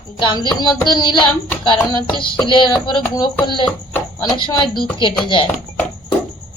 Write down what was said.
গামলির মধ্যে নিলাম, কারণ হচ্ছে শিলের ওপরে গুঁড়ো করলে অনেক সময় দুধ কেটে যায়।